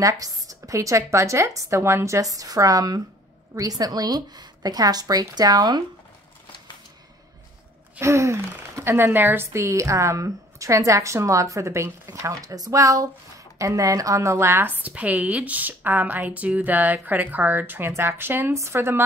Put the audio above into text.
Next paycheck budget, the one just from recently, the cash breakdown. And then there's the transaction log for the bank account as well. And then on the last page, I do the credit card transactions for the month.